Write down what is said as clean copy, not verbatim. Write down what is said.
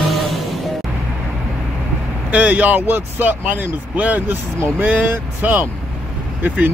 Hey y'all, what's up? My name is Blair and this is Momentum. If you're